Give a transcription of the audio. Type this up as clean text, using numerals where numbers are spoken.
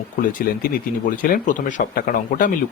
খুলেছিলেন তিনি। তিনি বলেছিলেন, প্রথমে সব টাকার অঙ্কটা আমি।